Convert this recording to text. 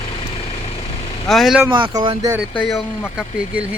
Hello mga kawander, ito yung makapigil.